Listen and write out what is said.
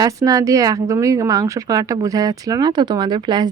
Flash না দিয়ে একদমই মাংসের কালারটা বোঝা যাচ্ছিলো না, তো তোমাদের ফ্ল্যাশ।